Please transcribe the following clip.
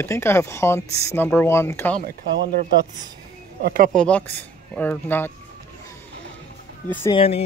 I think I have Haunt's #1 comic. I wonder if that's a couple of bucks or not. You see any